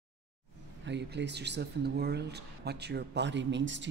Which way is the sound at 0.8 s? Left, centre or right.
Right.